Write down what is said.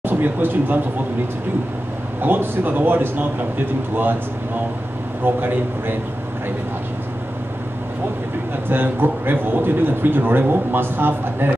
Of your question in terms of what we need to do, I want to say that the world is now gravitating towards locally led climate actions. What you're doing at global level, what you're doing at regional level must have a direct